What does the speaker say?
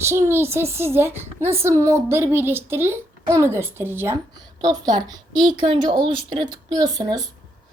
Şimdi ise size nasıl modları birleştirilir onu göstereceğim. Dostlar, ilk önce oluştura tıklıyorsunuz.